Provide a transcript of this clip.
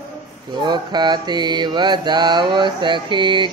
ચોખાથી વધાવો સખી.